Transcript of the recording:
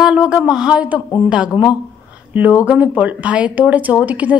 ലോക മഹായുദ്ധം ഉണ്ടാകുമോ? ലോകമിപ്പോൾ ഭയത്തോടെ ചോദിക്കുന്നത്.